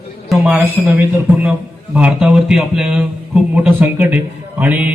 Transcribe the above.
महाराष्ट्र नव्हे तर पूर्ण भारतावरती आपल्या खूप मोठं संकट आहे आणि.